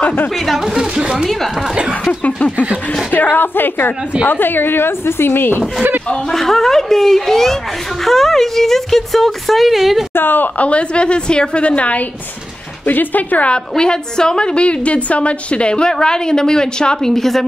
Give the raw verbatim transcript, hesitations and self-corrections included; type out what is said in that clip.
Wait, that was gonna poop on me, but Here, I'll take her. I'll take her. She wants to see me. Oh my God. Hi, baby. Hi. She just gets so excited. So Elizabeth is here for the night. We just picked her up. We had so much, we did so much today. We went riding and then we went shopping because I'm